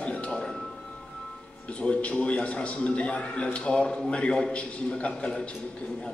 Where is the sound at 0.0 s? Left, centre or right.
Left.